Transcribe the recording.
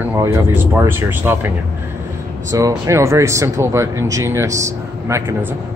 While you have these bars here stopping you. So, you know, very simple but ingenious mechanism.